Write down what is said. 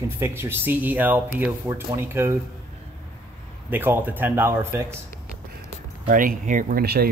Can fix your CEL P0420 code. They call it the $10 fix. Ready? Here, we're going to show you.